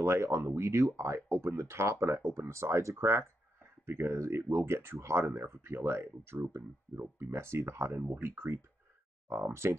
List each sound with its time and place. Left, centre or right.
0.0 s speech: right